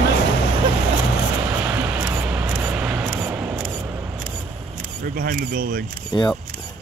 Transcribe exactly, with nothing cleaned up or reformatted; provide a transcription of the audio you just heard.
Right behind the building. Yep.